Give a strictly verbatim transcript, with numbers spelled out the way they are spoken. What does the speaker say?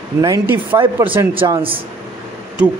ninety-five percent chance to